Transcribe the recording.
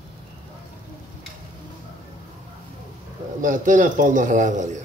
Tá matando a pau na lava ali.